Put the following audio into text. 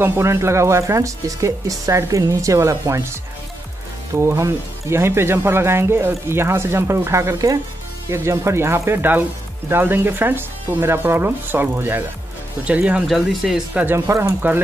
Component लगा हुआ है फ्रेंड्स, इसके इस साइड के नीचे वाला पॉइंट से। तो हम यहीं पे जम्फर लगाएंगे और यहाँ से जम्फर उठा करके एक जम्फर यहाँ पे डाल देंगे फ्रेंड्स, तो मेरा प्रॉब्लम सॉल्व हो जाएगा। तो चलिए हम जल्दी से इसका जम्फर हम कर।